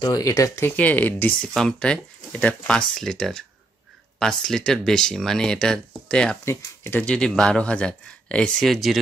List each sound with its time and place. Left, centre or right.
0.1 s speech: left
0.7 s speech: left
1.4 s speech: centre
6.4 s speech: left
7.2 s speech: centre
8.6 s speech: centre